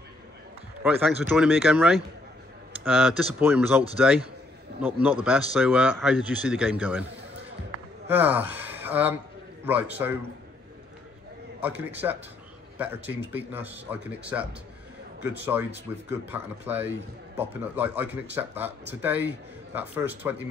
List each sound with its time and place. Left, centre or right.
0.8 s a man's voice: centre
5.2 s a man's voice: centre
8.1 s speech: centre
11.6 s speech: centre